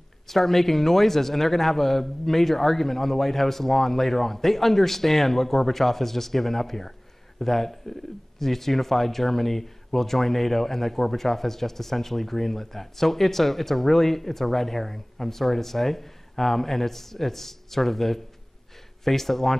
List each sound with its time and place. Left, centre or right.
0.3 s speech: centre